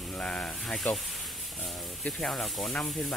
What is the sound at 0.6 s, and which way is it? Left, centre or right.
Speech, centre.